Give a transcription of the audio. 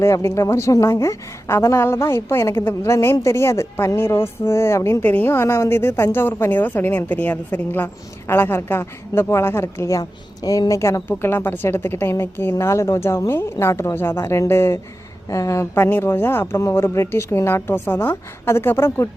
அப்படிங்கிற மாதிரி சொன்னாங்க. அதனால தான் இப்போ எனக்கு இந்த நேம் தெரியாது. பன்னீர் ரோஸு அப்படின்னு தெரியும், ஆனால் வந்து இது தஞ்சாவூர் பன்னீர் ரோஸ் அப்படின்னு எனக்கு தெரியாது. சரிங்களா? அழகாக இருக்கா இந்த பூ? அழகாக இருக்கு இல்லையா? இன்றைக்கான பூக்கெல்லாம் பறித்து எடுத்துக்கிட்டேன். இன்றைக்கி 4 ரோஜாவுமே நாட்டு ரோஜா தான். 2 பன்னீர் ரோஜா, அப்புறமா ஒரு பிரிட்டிஷ் குயின் நாட்டு ரோசா தான். அதுக்கப்புறம்.